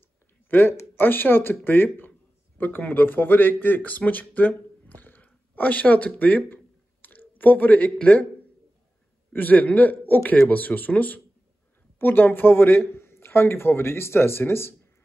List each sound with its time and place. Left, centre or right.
0.5 s speech: left
9.3 s a man's voice: left